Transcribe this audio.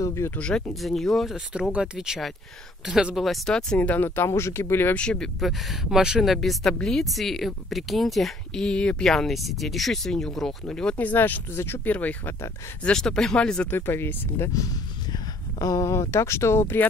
Убьют, уже за нее строго отвечать. Вот у нас была ситуация недавно, там мужики были вообще машина без таблицы, прикиньте, и пьяные сидели, еще и свинью грохнули. Вот не знаешь, за что первое их хватает. За что поймали, за то и повесим, да. Так что приятно.